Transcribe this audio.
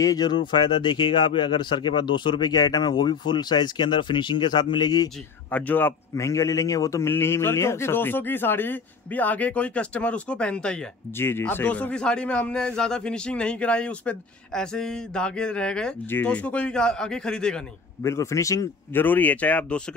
ये जरूर फायदा देखिएगा आप, अगर सर के पास 200 रुपये की आइटम है वो भी फुल साइज के अंदर फिनिशिंग के साथ मिलेगी जी। और जो आप महंगी वाली लेंगे वो तो मिलनी ही मिलनी है। क्योंकि 200 की साड़ी भी आगे कोई कस्टमर उसको पहनता ही है। जी जी। अब 200 की साड़ी में हमने ज्यादा फिनिशिंग नहीं कराई, उस पर ऐसे ही धागे रह गए तो उसको कोई आगे खरीदेगा नहीं। बिल्कुल फिनिशिंग जरूरी है, चाहे आप 200।